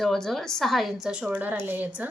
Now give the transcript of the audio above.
जवळजवळ 6 inch shoulder आले याचं.